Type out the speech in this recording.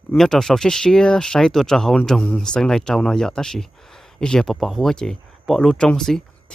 Nhớ trâu sầu xí xía say tua trâu hồn trồng sáng lai trâu nó giờ ta xí ít giờ bỏ bỏ hoa chị bỏ lưu trong xí.